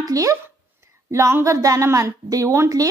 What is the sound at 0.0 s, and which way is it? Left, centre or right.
Speech, right.